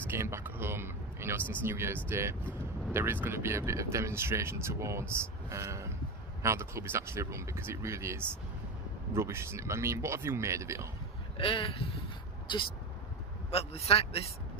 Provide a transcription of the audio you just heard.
Game back at home, you know, since New Year's Day, there is going to be a bit of demonstration towards how the club is actually run, because it really is rubbish, isn't it? I mean, what have you made of it all? Just, well, the fact this.